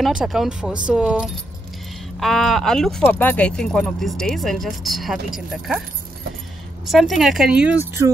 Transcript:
Not account for. So I'll look for a bag, I think, one of these days and just have it in the car. Something I can use to.